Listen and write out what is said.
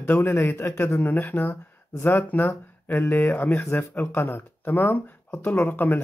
الدولة ليتأكد إنه نحن ذاتنا اللي عم يحذف القناة. تمام، حط له رقم.